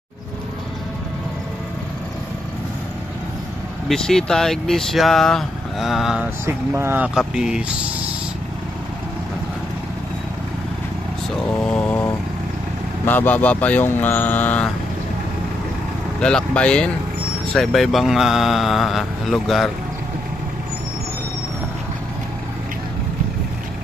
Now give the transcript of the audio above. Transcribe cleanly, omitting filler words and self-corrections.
Bisita Iglesia Sigma Capiz. So mababa pa yung lalakbayin sa iba-ibang lugar.